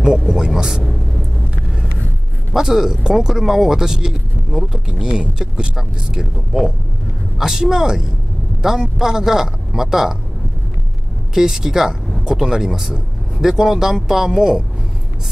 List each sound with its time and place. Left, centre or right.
0.0 s speech: centre
2.5 s speech: centre
5.8 s speech: centre
11.3 s speech: centre